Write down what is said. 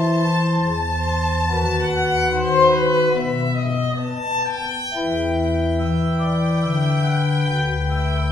(no speech)